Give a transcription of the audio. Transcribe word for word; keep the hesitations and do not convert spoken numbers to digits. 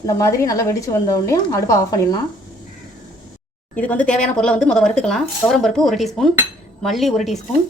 இந்த மாதிரி நல்லா வெடிச்சு வந்த உடனே அடுப்பை ஆஃப் பண்ணிடலாம். இதுக்கு வந்து தேவையான பொருளை வந்து முதல் வறுத்துக்கலாம். துவரம் பருப்பு ஒரு டீஸ்பூன், மல்லி ஒரு டீஸ்பூன்.